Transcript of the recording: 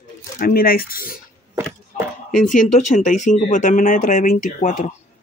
Ay, mira estos. En 185, pero también ahí trae 24.